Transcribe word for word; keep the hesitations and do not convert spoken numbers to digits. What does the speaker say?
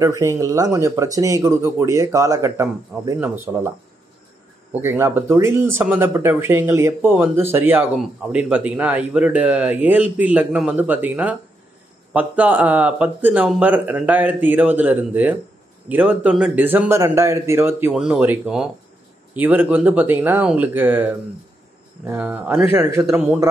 விஷயங்கள்லாம் கொஞ்சம் பிரச்சனையை கொடுக்கக்கூடிய காலகட்டம் அப்படின்னு நம்ம சொல்லலாம். ஓகேங்களா? அப்போ தொழில் சம்மந்தப்பட்ட விஷயங்கள் எப்போ வந்து சரியாகும் அப்படின்னு பார்த்தீங்கன்னா, இவரோட ஏஎல்பி லக்னம் வந்து பார்த்தீங்கன்னா பத்தா பத்து நவம்பர் ரெண்டாயிரத்தி இருபதுலேருந்து இருபத்தொன்று டிசம்பர் ரெண்டாயிரத்தி இருபத்தி ஒன்று வரைக்கும் இவருக்கு வந்து பார்த்திங்கன்னா உங்களுக்கு அனுஷ நட்சத்திரம் மூன்றாம்.